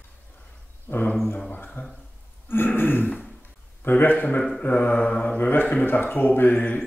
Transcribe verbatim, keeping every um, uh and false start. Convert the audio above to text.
Um, ja, wacht hè. Wij werken met, uh, wij werken met Artobe.